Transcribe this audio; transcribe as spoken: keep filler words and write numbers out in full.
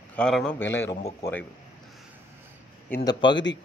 காரணம், விலை ரொம்ப குறைவு. இந்த பகுதி.